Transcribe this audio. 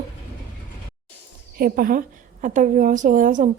हे पहा, आता विवाह सोहळा संप.